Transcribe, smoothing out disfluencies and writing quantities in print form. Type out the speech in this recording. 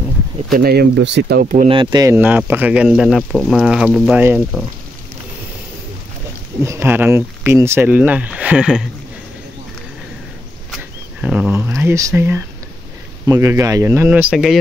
Ito na yung sitaw po natin. Napakaganda na po mga kababayan to. Parang pinsel na. Oh, ayos na yan. Magagayon. Mas nagayon.